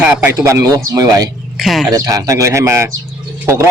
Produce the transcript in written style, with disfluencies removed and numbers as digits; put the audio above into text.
ถ้าไปทุกวันโอ้ไม่ไหว ค่ะ เดินทางท่านก็เลยให้มาหกรอบ